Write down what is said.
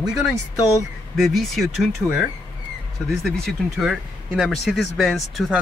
We're gonna install the VisioTune 2 Air. So this is the VisioTune 2 Air in a Mercedes-Benz